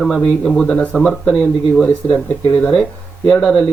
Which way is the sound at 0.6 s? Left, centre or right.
Centre.